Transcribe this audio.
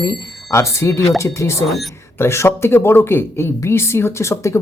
আর CD হচ্ছে 3 semi. তাহলে সব থেকে বড় কে? এই বিসি হচ্ছে সব থেকে।